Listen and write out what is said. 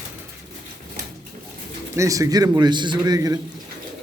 Neyse girin buraya. Siz buraya girin.